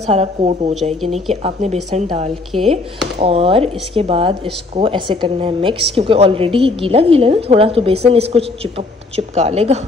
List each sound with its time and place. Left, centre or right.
0.0 s a woman's voice: right
1.0 s speech: centre
1.3 s a woman's voice: right